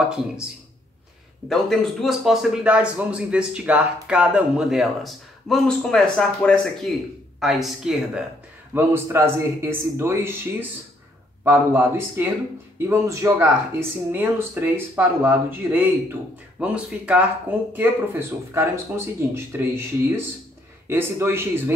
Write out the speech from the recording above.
A 15. Então, temos duas possibilidades, vamos investigar cada uma delas. Vamos começar por essa aqui, à esquerda. Vamos trazer esse 2x para o lado esquerdo e vamos jogar esse menos 3 para o lado direito. Vamos ficar com o que, professor? Ficaremos com o seguinte, 3x, esse 2x vem